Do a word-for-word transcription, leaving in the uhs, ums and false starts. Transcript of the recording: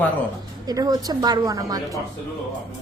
বারো আনা। এটা হচ্ছে বারো আনা মাত্র।